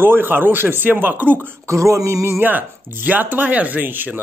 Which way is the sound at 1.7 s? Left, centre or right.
Right.